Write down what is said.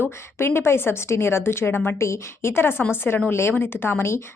పిండిపై సబ్సిడీని రద్దు చేయడం వంటి ఇతర సమస్యలను లేవనెత్తుతామని.